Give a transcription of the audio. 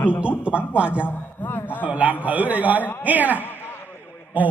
Bluetooth tôi bắn qua cho. Làm thử đi coi. Nghe nè.